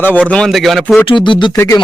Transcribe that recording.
দাদা বর্ধমান থেকে, মানে প্রচুর দূর দূর থেকে।